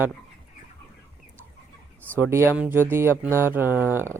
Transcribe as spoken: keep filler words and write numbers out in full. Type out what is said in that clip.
Sodium যদি আপনার।